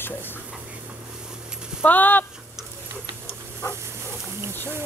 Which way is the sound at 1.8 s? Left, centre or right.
Left.